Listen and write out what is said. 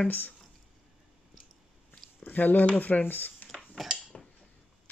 Hello, hello friends.